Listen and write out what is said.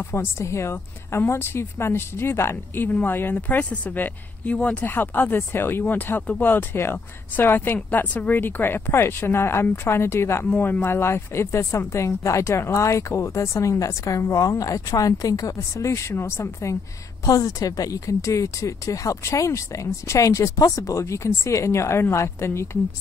Wants to heal. And once you've managed to do that, and even while you're in the process of it, you want to help others heal, you want to help the world heal. So I think that's a really great approach, and I'm trying to do that more in my life. If there's something that I don't like or there's something that's going wrong, I try and think of a solution or something positive that you can do to help change things. Change is possible. If you can see it in your own life, then you can